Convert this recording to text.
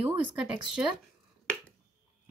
इसका टेक्सचर।